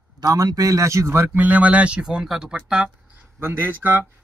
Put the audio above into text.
दामन पे lashes work मिलने वाला है, शिफॉन का दुपट्टा बंदेज का।